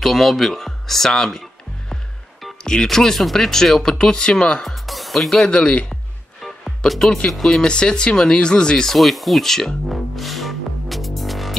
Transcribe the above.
Automobil, sami. Ili čuli smo priče o patuljcima, pa gledali patuljke koji mesecima ne izlaze iz svojih kuća.